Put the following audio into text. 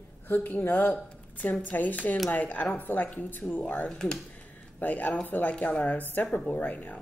Hooking up, temptation. Like, I don't feel like you two are, like, I don't feel like y'all are separable right now.